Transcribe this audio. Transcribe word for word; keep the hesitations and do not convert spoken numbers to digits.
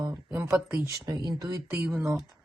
Емпатично, інтуїтивно.